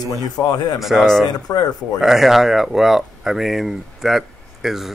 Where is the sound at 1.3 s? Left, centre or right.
Left.